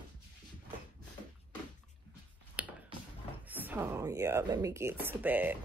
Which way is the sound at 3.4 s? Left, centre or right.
Centre.